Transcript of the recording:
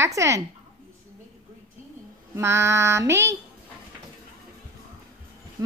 Jackson. Mommy.